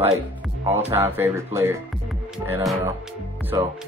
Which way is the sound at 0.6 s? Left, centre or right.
Centre.